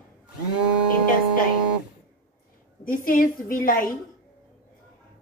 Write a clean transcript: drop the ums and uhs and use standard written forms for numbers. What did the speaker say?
Intestine. This is villi.